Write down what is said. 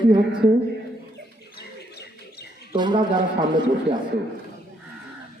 কি হচ্ছে, তোমরা যারা সামনে বসে আছো।